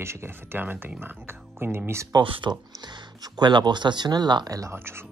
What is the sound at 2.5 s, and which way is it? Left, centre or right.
Speech, right.